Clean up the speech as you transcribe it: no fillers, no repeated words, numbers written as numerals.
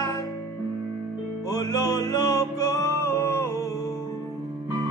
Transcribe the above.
Olologo.